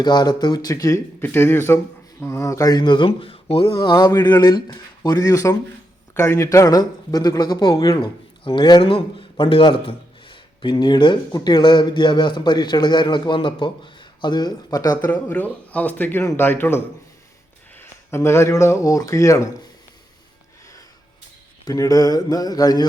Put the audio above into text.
കാലത്ത് ഉച്ചയ്ക്ക് പിറ്റേ ദിവസം കഴിയുന്നതും ആ വീടുകളിൽ ഒരു ദിവസം കഴിഞ്ഞിട്ടാണ് ബന്ധുക്കളൊക്കെ പോവുകയുള്ളൂ. അങ്ങനെയായിരുന്നു പണ്ട് കാലത്ത്. പിന്നീട് കുട്ടികളെ വിദ്യാഭ്യാസം, പരീക്ഷകൾ കാര്യങ്ങളൊക്കെ വന്നപ്പോൾ അത് പറ്റാത്ത ഒരു അവസ്ഥയൊക്കെയാണ് ഉണ്ടായിട്ടുള്ളത് എന്ന കാര്യം ഇവിടെ ഓർക്കുകയാണ്. പിന്നീട് കഴിഞ്ഞ.